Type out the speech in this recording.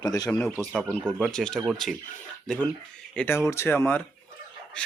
আপনাদের সামনে উপস্থাপন করবার চেষ্টা করছি। দেখুন, এটা হচ্ছে আমার।